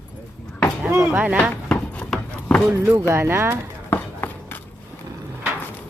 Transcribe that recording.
Ayan, baba na. Huluga na.